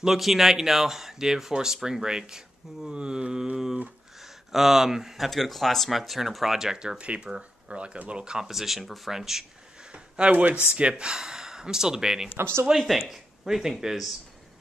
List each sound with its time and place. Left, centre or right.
0.0 s speech: centre
3.5 s speech: centre
7.0 s speech: right
9.9 s a sound: right
10.5 s speech: right
12.4 s speech: right
12.7 s speech: centre